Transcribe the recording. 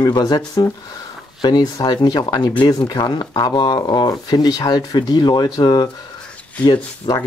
Übersetzen, wenn ich es halt nicht auf Anhieb lesen kann. Aber finde ich halt für die Leute, die jetzt, sage